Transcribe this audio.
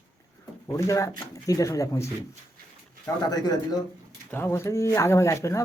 ওটি যারা 3টার সময় যা পৌঁছি। তাও তাড়াতাড়ি করে দিল। তা বলছে যে আগে ভাগে আসবে না।